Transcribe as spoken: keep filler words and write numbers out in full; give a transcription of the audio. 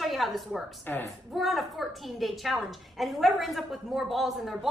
You how this works. Eh. We're on a fourteen day challenge, and whoever ends up with more balls in their ball.